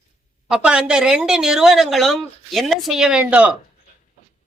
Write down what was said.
அப்ப அந்த ரெண்டு நிறுவனங்களும் என்ன செய்ய வேண்டும்?